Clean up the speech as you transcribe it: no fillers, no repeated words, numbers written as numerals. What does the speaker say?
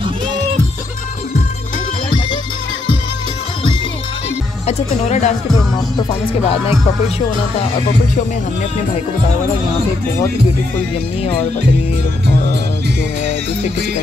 अच्छा, tanoura dance के performance के बाद ना एक पपेट शो होना था और पपेट शो में हमने अपने भाई को बताया हुआ था यहाँ पे एक बहुत ही ब्यूटीफुल यम्मी और पता नहीं जो है दूसरे किसी का।